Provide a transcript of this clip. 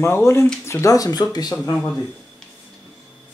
Мололи сюда 750 грамм воды.